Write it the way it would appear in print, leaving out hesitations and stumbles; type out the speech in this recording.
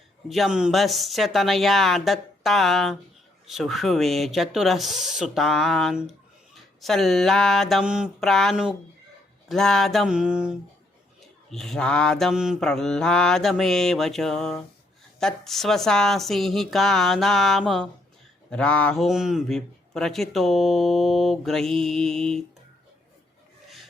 जम्भस्य तनया दत्ता सुषुवे चतुरः सुतान्। सल्लादं प्रानुह्लादं ह्लादं प्रह्लादमेव च। तत्स्वसा सिंहिका नाम राहुं विप्रचितो ग्रहीत्।